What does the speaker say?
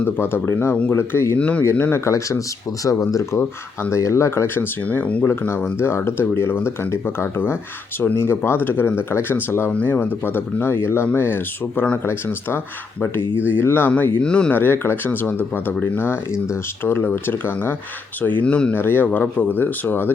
வந்து பார்த்தோம் அப்படின்னா உங்களுக்கு இன்னும் என்னென்ன கலெக்ஷன்ஸ் புதுசாக வந்திருக்கோ அந்த எல்லா கலெக்ஷன்ஸையுமே உங்களுக்கு நான் வந்து அடுத்த வீடியோவில் வந்து கண்டிப்பாக காட்டுவேன். ஸோ நீங்கள் பார்த்துட்டு இருக்கிற இந்த கலெக்ஷன்ஸ் எல்லாமே வந்து பார்த்தோம் அப்படின்னா எல்லாமே சூப்பரான கலெக்ஷன்ஸ் தான். பட் இது இல்லாமல் இன்னும் நிறைய கலெக்ஷன்ஸ் வந்து பார்த்தோம் அப்படின்னா இந்த ஸ்டோரில் வச்சுருக்காங்க. ஸோ இன்னும் நிறைய வரப்போகுது. ஸோ அது.